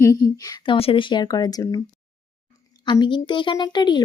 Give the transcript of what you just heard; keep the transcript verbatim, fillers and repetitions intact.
তোমার সাথে শেয়ার করার জন্য। আমি কিন্তু এখানে একটা রিল।